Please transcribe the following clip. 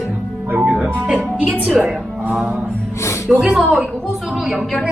아, 여기서요? 네, 이게 chiller예요. 아. 여기서 이거 호스로 연결해.